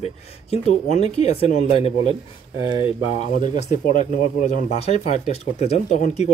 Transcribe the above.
কিন্তু অনেকেই আছেন অনলাইনে বলেন বা আমাদের কাছ থেকে প্রোডাক্ট নেওয়ার পরে যখন বাসায় ফায়ার টেস্ট করতে যান তখন কি